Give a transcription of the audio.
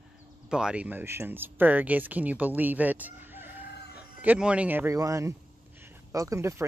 Body motions. Fergus, can you believe it? Good morning, everyone. Welcome to